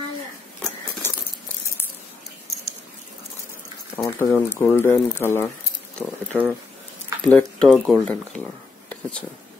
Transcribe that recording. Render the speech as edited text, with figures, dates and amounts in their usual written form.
আমারটা যেমন golden colour, তো এটার প্লেটটাও গোল্ডেন কালার, ঠিক আছে।